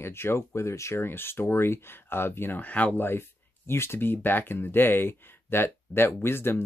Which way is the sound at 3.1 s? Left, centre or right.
Left.